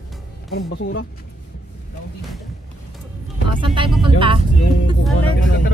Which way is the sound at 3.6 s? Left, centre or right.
Centre.